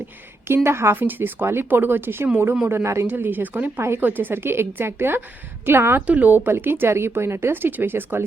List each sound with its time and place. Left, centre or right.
0.4 s speech: right
3.1 s speech: right